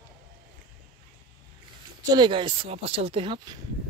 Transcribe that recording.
चले गाइस वापस चलते हैं आप।